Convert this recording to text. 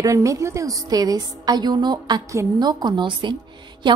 Pero en medio de ustedes hay uno a quien no conocen y